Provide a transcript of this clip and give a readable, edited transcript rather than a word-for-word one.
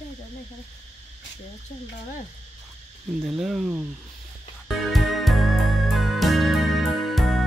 Để luôn.